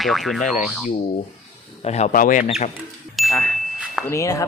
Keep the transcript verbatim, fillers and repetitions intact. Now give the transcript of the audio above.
ตัวคืนได้เลยอยู่ แถวๆประเวศนะครับ อ่ะตัวนี้นะครับ